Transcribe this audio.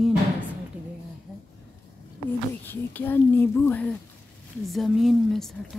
में सट गया है। ये देखिए क्या नींबू है, ज़मीन में सटा।